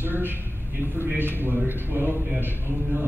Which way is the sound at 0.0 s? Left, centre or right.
Right.